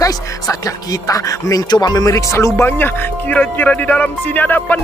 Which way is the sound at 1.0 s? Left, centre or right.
Left.